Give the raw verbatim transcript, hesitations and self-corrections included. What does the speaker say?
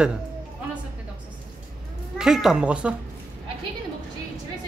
어렸을 때도 없었어. 케이크도 안 먹었어? 아, 케이크는 먹지. 집에서.